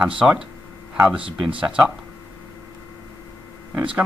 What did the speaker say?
Hand side, how this has been set up. And it's going